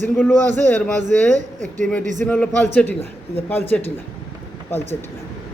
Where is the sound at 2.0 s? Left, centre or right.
Right.